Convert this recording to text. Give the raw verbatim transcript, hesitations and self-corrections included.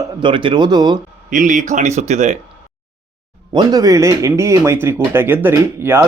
ದೊರೆತಿರುವುದು ಇಲ್ಲಿ ಕಾಣಿಸುತ್ತಿದೆ. ಒಂದು ವೇಳೆ ಎನ್ಡಿಎ ಮೈತ್ರಿಕೂಟ ಗೆದ್ದರೆ ಯಾರು.